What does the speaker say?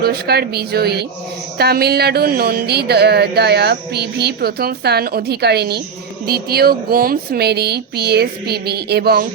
পুরস্কার বিজয়ী তামিলনাড়ুর নন্দী দয়া পিভি প্রথম স্থান অধিকারিণী, দ্বিতীয় গোমস মেরি পিএসপিবি এবং।